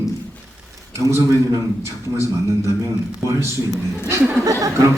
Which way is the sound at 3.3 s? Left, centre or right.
Right.